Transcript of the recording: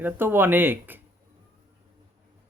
এটা তো অনেক।